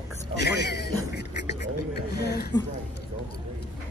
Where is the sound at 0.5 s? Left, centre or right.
Left.